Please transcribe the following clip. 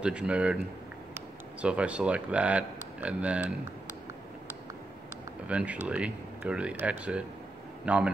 Voltage mode. So if I select that and then eventually go to the exit, now I'm in